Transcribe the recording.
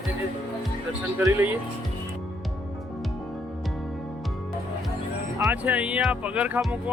દર્શન કરી લઈએ. આ છે અહીંયા પગરખા મૂકવા.